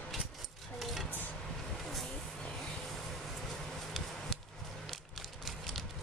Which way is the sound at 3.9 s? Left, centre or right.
Centre.